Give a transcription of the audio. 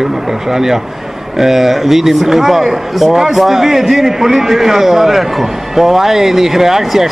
Vprašanja. Vidim, Zakaj ste vi edini politik, ki je to rekel? Po vajinih reakcijah.